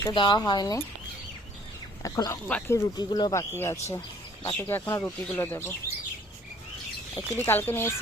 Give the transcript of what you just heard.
দেওয়া হয়নি, এখনো বাকি রুটিগুলো বাকি আছে, বাকিকে এখনো রুটিগুলো দেবো। অ্যাকচুয়ালি কালকে নিয়ে।